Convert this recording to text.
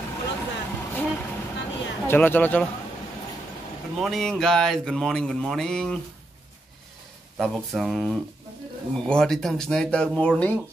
Chalo, chalo, chalo. Good morning, guys. Good morning, good morning. Tabuk chwng Guwahati thangsinai tak morning.